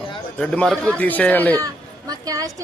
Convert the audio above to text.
Red mark తీసేయాలి. మా caste.